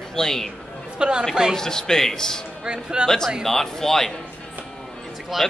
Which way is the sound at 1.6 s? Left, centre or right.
Centre.